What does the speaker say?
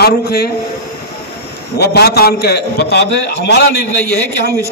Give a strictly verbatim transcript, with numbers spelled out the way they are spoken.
रुख है, वह बात आन के बता दे। हमारा निर्णय यह है कि हम इस।